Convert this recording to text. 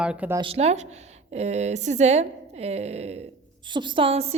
Arkadaşlar size substansi.